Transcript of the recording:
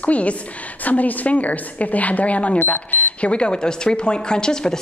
Squeeze somebody's fingers if they had their hand on your back. Here we go with those 3-point crunches for the